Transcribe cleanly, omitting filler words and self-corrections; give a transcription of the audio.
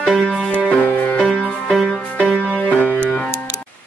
(no speech)